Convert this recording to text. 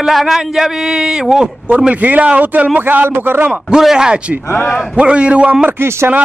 Laganjabiwu. War milkiilaha Hotel Maka Almukarama, Guray Xaaji, wuxuu yidhi waa markii shanaad.